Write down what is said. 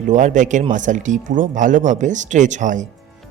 Lower ব্যাকের মাসালটি পুরো ভালোভাবে স্ট্রেচ হয়।